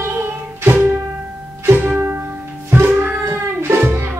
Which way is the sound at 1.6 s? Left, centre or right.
Right.